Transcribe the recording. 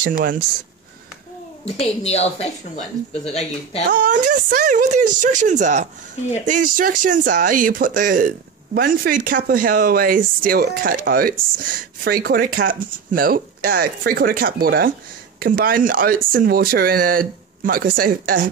Ones. Even the old-fashioned ones, because I use powder. Oh, I'm just saying what the instructions are. Yeah. The instructions are you put the 1/3 cup of Holloway steel cut oats, 3/4 cup milk, 3/4 cup water. Combine oats and water in a microwave.